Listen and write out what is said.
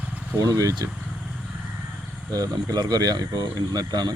Phone ഉപയോഗിച്ച് നമുക്കെല്ലാവർക്കും അറിയാം, ഇപ്പോൾ ഇന്റർനെറ്റാണ്.